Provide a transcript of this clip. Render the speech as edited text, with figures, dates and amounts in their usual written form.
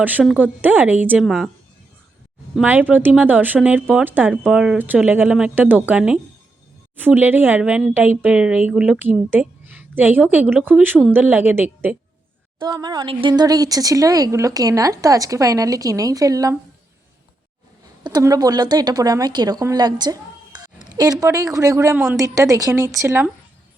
দর্শন করতে। আর এই যে মায়ের প্রতিমা দর্শনের পর তারপর চলে গেলাম একটা দোকানে ফুলের হেয়ারব্যান্ড টাইপের এইগুলো কিনতে। যাই হোক, এগুলো খুবই সুন্দর লাগে দেখতে। তো আমার অনেক দিন ধরে ইচ্ছে ছিল এগুলো কেনার, তো আজকে ফাইনালি কিনেই ফেললাম। তোমরা বললো তো এটা পরে আমায় কীরকম লাগছে। এরপরেই ঘুরে ঘুরে মন্দিরটা দেখে নিচ্ছিলাম।